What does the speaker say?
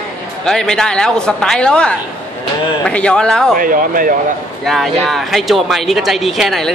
เฮ้ยไม่ได้แล้วกู stride แล้วอะ ไม่ให้ย้อนแล้ว ไม่ย้อนไม่ย้อนละ อย่าให้โจใหม่นี่ก็ใจดีแค่ไหนแล้ว